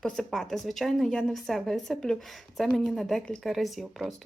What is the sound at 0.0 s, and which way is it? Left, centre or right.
A woman's voice, centre.